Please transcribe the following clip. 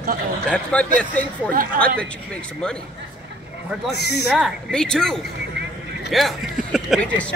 That might be a thing for you. I bet you can make some money. I'd like to see that. Me too. Yeah. We just.